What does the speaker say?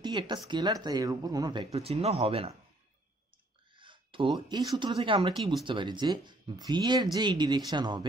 টি একটা স্কেলার, তাই এর উপর কোনো ভেক্টর চিহ্ন হবে না। তো এই সূত্র থেকে আমরা কি বুঝতে পারি যে ভি এর যেই ডিরেকশন হবে।